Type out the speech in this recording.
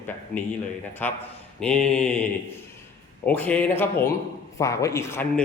แบบนี้เลยนะครับ นี่ โอเคนะครับผมฝากไว้อีกคันหนึ่ง